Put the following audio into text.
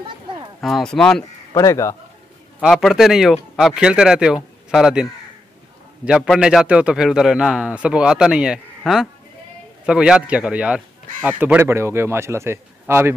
हाँ, उस्मान पढ़ेगा। आप पढ़ते नहीं हो, आप खेलते रहते हो सारा दिन। जब पढ़ने जाते हो तो फिर उधर ना सबक आता नहीं है। हाँ, सबक याद किया करो यार, आप तो बड़े बड़े हो गए हो माशाल्लाह से। आप भी।